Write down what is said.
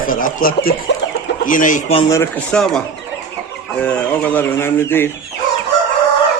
Atlattık. Yine ikmanları kısa ama o kadar önemli değil.